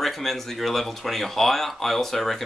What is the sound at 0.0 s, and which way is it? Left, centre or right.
Speech, centre.